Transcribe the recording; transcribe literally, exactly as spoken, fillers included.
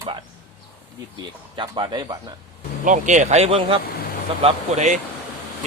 บาท บิดเบรกจับบาทได้บาทนะลองแก้ไขเบิ่งครับสำหรับผู้ใด